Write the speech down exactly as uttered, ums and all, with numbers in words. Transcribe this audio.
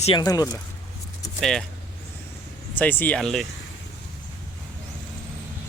เสียงทั้งรถเหรอ แต่ ใส่สี่อันเลย